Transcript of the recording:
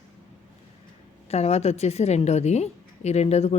తర్వాత వచ్చేసి రెండోది. ఈ రెండోది కూడా.